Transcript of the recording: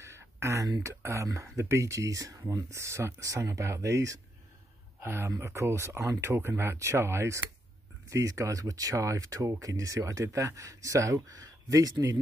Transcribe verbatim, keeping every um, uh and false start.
And um, the Bee Gees once sung about these. Um, of course, I'm talking about chives. These guys were chive talking. Do you see what I did there? So these need